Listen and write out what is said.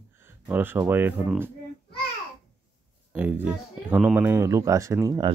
ওরা সবাই এখন এই যে এখনো মানে লোক আসেনি।